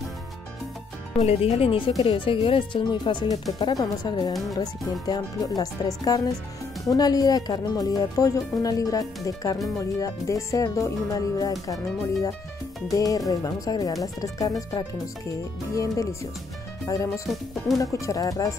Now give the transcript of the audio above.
Como les dije al inicio, queridos seguidores, esto es muy fácil de preparar. Vamos a agregar en un recipiente amplio las tres carnes, una libra de carne molida de pollo, una libra de carne molida de cerdo y una libra de carne molida de res. Vamos a agregar las tres carnes para que nos quede bien delicioso. Agregamos una cucharada